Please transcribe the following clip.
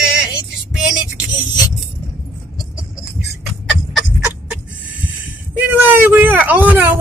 Eat your spinach, kids. Anyway, we are on our